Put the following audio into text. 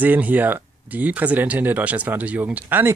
Sehen hier die Präsidentin der Deutschen Esperanto-Jugend, Annika.